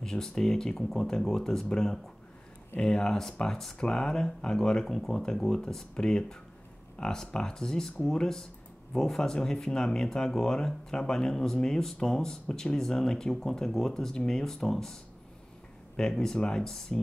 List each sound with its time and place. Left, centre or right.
0.0 s speech: centre
16.0 s speech: centre